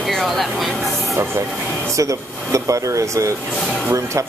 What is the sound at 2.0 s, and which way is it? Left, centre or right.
Speech, right.